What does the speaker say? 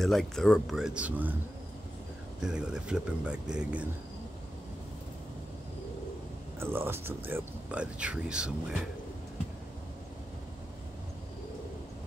They're like thoroughbreds, man. There they go, they're flipping back there again. I lost them there by the tree somewhere.